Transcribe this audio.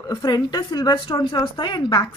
Front silver stones వస్తాయి and back.